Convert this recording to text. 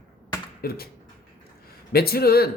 이렇게. 매출은.